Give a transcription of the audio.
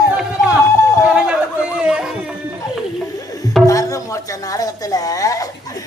கர்ண மோட்ச நாடகத்துல.